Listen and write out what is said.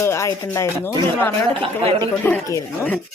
ആയിട്ടുണ്ടായിരുന്നു. പിന്നെ മാമനോട് ചിക്കൻ വരട്ടിക്കൊണ്ടിരിക്കുകയായിരുന്നു.